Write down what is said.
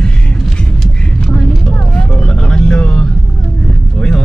Of റോഡാണല്ലോ. പോയി.